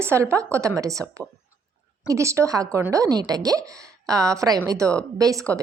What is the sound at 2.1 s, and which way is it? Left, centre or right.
Speech, right.